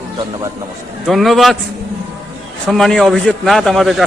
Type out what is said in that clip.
ধন্যবাদ, নমস্কার। ধন্যবাদ সম্মানীয় অভিজিৎ নাথ আমাদের কাছ।